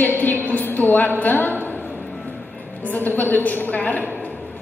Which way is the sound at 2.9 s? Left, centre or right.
Left.